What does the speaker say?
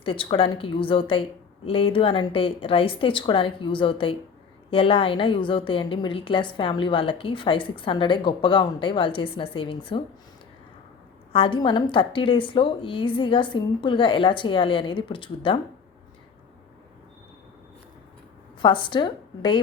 తెచ్చుకోవడానికి యూజ్ అవుతాయి, లేదు అని అంటే రైస్ తెచ్చుకోవడానికి యూజ్ అవుతాయి, ఎలా అయినా యూజ్ అవుతాయండి. Middle class family వాళ్ళకి 500-600 గొప్పగా ఉంటాయి వాళ్ళు చేసిన సేవింగ్స్. అది మనం 30 డేస్లో ఈజీగా సింపుల్గా ఎలా చేయాలి అనేది ఇప్పుడు చూద్దాం. First day.